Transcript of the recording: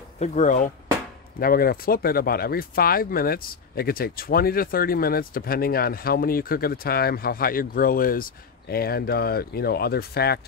The grill. Now we're going to flip it about every 5 minutes. It could take 20 to 30 minutes depending on how many you cook at a time, how hot your grill is, and other factors.